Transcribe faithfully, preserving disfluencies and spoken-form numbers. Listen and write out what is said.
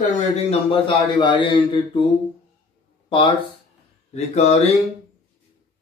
Terminating numbers are divided into two parts, recurring.